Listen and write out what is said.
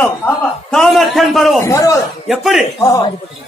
காமத்தன் பருவம். எப்படி?